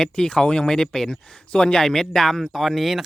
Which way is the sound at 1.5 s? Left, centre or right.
Left.